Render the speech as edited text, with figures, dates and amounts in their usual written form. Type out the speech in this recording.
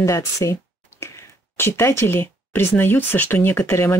Читатели признаются, что некоторые